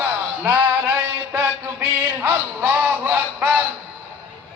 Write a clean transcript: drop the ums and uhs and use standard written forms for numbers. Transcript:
নারায়ে তাকবীর। আল্লাহু আকবার।